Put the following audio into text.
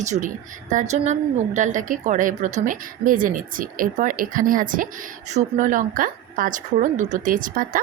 খিচুড়ি। তার জন্য আমি মুগ ডালটাকে কড়াইয়ে প্রথমে ভেজে নিচ্ছি। এরপর এখানে আছে শুকনো লঙ্কা, 5 ফোড়ন, দুটো তেজপাতা।